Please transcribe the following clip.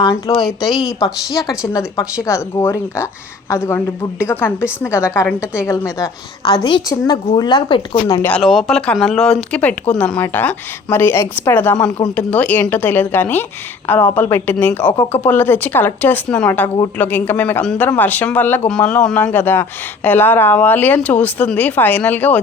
దాంట్లో అయితే ఈ పక్షి అక్కడ చిన్నది పక్షి కాదు గోరింక, అదిగోండి బుడ్డిగా కనిపిస్తుంది కదా కరెంటు తీగల మీద, అది చిన్న గూళ్ళలాగా పెట్టుకుందండి. ఆ లోపల కన్నంలోకి పెట్టుకుందనమాట. మరి ఎగ్స్ పెడదాం అనుకుంటుందో ఏంటో తెలియదు కానీ ఆ లోపల పెట్టింది. ఇంకా ఒక్కొక్క పుల్ల తెచ్చి కలెక్ట్ చేస్తుంది అనమాట ఆ గూట్లోకి. ఇంకా మేము అందరం వర్షం వల్ల గుమ్మంలో ఉన్నాం కదా, ఎలా రావాలి అని చూస్తుంది. ఫైనల్గా.